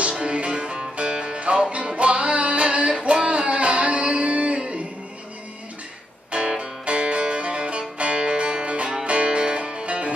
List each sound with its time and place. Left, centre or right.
0.2 s music: right
6.6 s music: right